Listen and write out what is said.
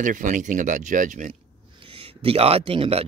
Another funny thing about judgment. The odd thing about